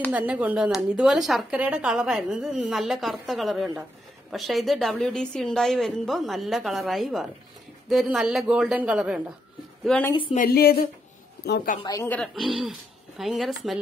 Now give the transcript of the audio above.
തന്നെ കൊണ്ടുവന്നാണ്. ഇതുപോലെ ശർക്കരയുടെ കളറായിരുന്നു. ഇത് നല്ല കറുത്ത കളർ കണ്ടോ. പക്ഷെ ഇത് WDC ഉണ്ടായി വരുമ്പോൾ നല്ല കളറായി മാറും. ഇതൊരു നല്ല ഗോൾഡൻ കളർ കണ്ടോ. ഇത് വേണമെങ്കിൽ സ്മെല്ല് ചെയ്ത് നോക്കാം. ഭയങ്കര ഭയങ്കര സ്മെല്ല്.